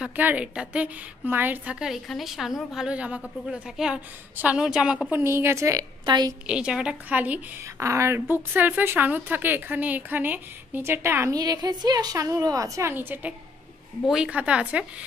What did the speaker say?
থাকে, আর এটাতে মায়ের থাকে, আর এখানে শানুর ভালো জামা কাপড়গুলো থাকে। আর শানুর জামা কাপড় নিয়ে গেছে, তাই এই জায়গাটা খালি। আর বুক সেলফে শানুর থাকে, এখানে এখানে নিচেরটা আমি রেখেছি, আর শানুরও আছে, আর নিচেরটা বই খাতা আছে।